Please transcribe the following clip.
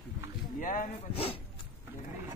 लिया है।